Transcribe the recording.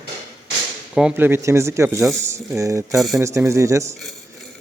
Komple bir temizlik yapacağız. Tertemiz temizleyeceğiz.